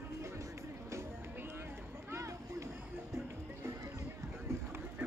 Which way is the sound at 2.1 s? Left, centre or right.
Right.